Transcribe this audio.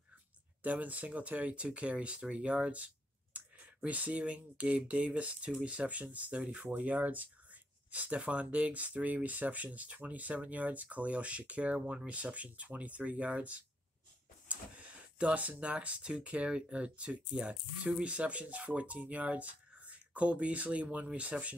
Devin Singletary, 2 carries, 3 yards. Receiving, Gabe Davis, 2 receptions, 34 yards. Stefon Diggs, 3 receptions, 27 yards. Khalil Shakir, 1 reception, 23 yards. Dawson Knox, 2 receptions, 14 yards. Cole Beasley, 1 reception,